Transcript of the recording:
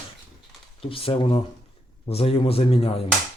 Тут все воно взаємозаміняємо.